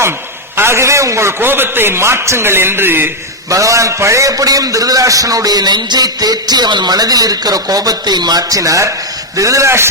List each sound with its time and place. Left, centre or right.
0.5 s a man's voice: right
1.4 s a man's voice: right
3.5 s a man's voice: right